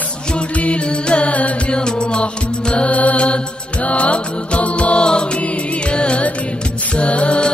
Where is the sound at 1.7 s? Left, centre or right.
Left.